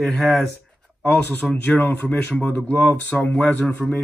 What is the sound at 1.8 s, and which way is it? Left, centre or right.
A man's voice, left.